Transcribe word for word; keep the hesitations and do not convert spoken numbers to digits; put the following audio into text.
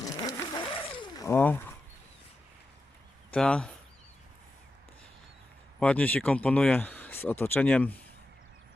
O, ta ładnie się komponuje z otoczeniem.